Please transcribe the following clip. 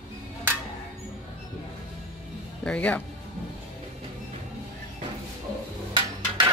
There you go.